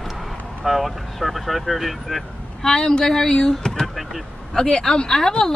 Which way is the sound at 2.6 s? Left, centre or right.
Centre.